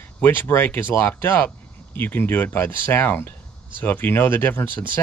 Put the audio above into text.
Which brake is locked up, you can do it by the sound. So if you know the difference in